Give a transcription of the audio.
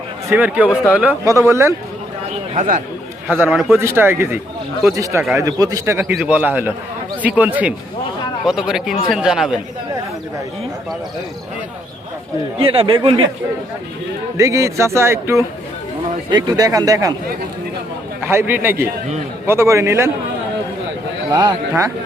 সিমের কি অবস্থা হলো? কত বললেন? হাজার। হাজার মানে 25 টাকা কেজি। 25 টাকা, এই যে 25 টাকা কেজি বলা হলো। চিকন সিম কত করে কিনছেন জানাবেন। কি এটা বেগুন? দেখি চাচা একটু একটু দেখান দেখান। হাইব্রিড নাকি? কত করে নিলেন? হ্যাঁ।